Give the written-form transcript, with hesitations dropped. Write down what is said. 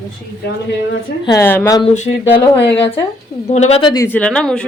মুসুরির ডাল হয়ে গেছে। হ্যাঁ, মা মুসুরির ডালও হয়ে গেছে। ধনেপাতা দিয়েছিলে না মুসুর?